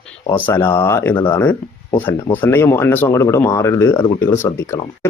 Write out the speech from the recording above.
ഒസല എന്നുള്ളതാണ് മുസന്ന. മുസന്നയും മുഅന്നസും അങ്ങോട്ടും ഇങ്ങോട്ടും മാറരുത്, അത് കുട്ടികൾ ശ്രദ്ധിക്കണം.